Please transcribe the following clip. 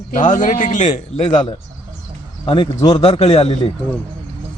10 जरी टिकले लय झालं आणि एक जोरदार कळी आलेली आहे.